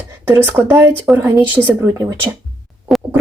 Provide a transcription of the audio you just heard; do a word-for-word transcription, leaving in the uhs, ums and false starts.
Та розкладають органічні забруднювачі. У.